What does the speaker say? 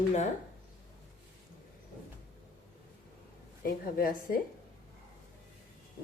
না, এইভাবে আছে।